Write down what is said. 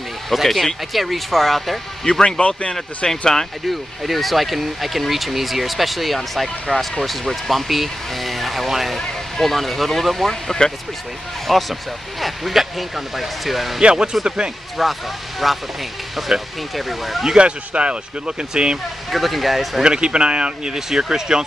Me. Okay, I can't reach far out there. You bring both in at the same time? I do. So I can reach them easier, especially on cyclocross courses where it's bumpy and I want to hold onto the hood a little bit more. Okay. It's pretty sweet. Awesome. So yeah, we've got pink on the bikes too. I don't know. Yeah, what's with the pink? It's Rapha pink. Okay. So pink everywhere. You guys are stylish. Good looking team. Good looking guys. Right? We're going to keep an eye on you this year. Chris Jones.